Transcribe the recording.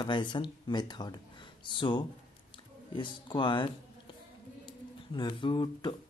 Factorization method. So square root.